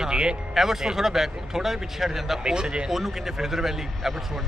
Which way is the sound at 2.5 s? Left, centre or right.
Right.